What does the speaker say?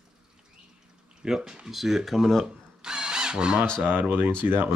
Yep, you see it coming up on my side. Well, you can see that one.